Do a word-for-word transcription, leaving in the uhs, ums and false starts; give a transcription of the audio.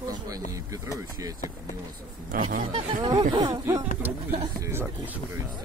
Компании Петрович, я этих нюансов не Ага. знаю. Трубу здесь Закусываю.